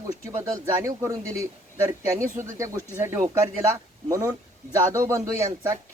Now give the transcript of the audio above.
गोष्टीबद्दल जाणीव करून दिली, तर त्यांनी सुद्धा त्या गोष्टीसाठी होकार दिला. म्हणून जाधव बंधू यांचा.